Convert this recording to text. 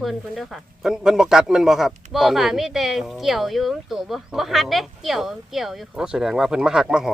พิ่นเด้อค่ะ เพิ่นบ่กัดแมันบ่ครับ บ่ค่ะ ตอนลูก มีแต่เกี่ยวอยู่มันตัวบ่ฮัดเด้เกี่ยวเกี่ยวอยู่ โอ้แสดงว่าเพิ่นมาหักมาหอม